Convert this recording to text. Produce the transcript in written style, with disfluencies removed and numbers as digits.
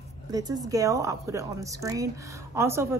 This is Gail. I'll put it on the screen. Also, for